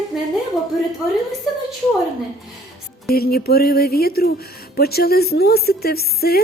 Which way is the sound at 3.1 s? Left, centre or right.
Left.